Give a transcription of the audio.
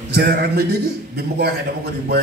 Général may dégg bi ma ko waxee, dama ko ni booy.